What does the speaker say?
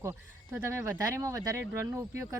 તો તમે વધારેમાં વધારે ડ્રોનનો ઉપયોગ કરો.